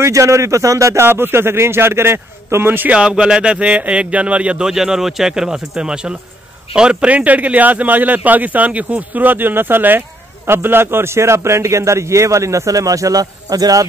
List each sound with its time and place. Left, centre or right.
0.0 s a man's voice: right
1.0 s a man's voice: right
2.9 s speech: right
4.6 s speech: centre
7.1 s a man's voice: right